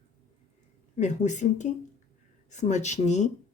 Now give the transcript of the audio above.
М'ягусінькі, смачні.